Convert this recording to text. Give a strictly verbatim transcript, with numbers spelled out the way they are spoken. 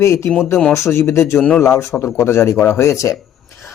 ইতিমধ্যে মৎস্যজীবীদের জন্য লাল সতর্কতা জারি করা হয়েছে।